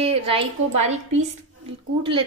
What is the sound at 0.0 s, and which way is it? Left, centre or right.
Speech, centre.